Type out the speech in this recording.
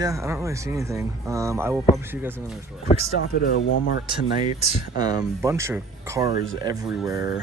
Yeah, I don't really see anything. I will probably see you guys in another store. Quick stop at a Walmart tonight. Bunch of cars everywhere.